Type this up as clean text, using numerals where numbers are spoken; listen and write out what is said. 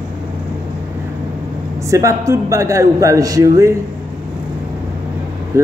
Se pa tout bagay ou pral jere.